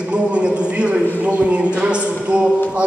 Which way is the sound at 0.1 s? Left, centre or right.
Right.